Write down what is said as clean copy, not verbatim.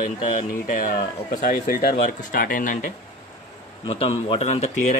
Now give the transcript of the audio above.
ఎంత నీట్. ఒకసారి filter work start అయిందంటే మొత్తం వాటర్ అంతా క్లియర్.